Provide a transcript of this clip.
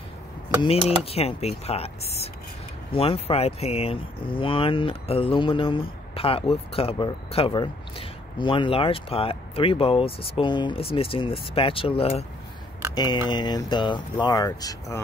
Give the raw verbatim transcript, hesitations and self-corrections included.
Mini camping pots. One fry pan, one aluminum pot with cover, cover, one large pot, three bowls, a spoon is missing, the spatula, and the large um,